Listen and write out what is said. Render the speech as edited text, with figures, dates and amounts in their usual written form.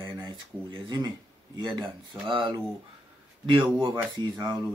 Inna school, yuh see mi? Yeah, dan. So all who deh overseas and all who